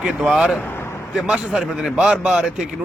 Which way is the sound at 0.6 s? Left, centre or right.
Left.